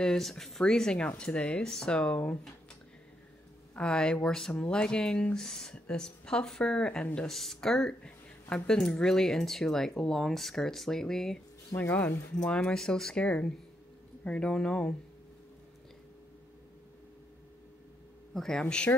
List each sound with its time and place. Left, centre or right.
0.0 s speech: centre
3.7 s speech: centre
11.7 s speech: left
12.4 s speech: centre
18.3 s speech: centre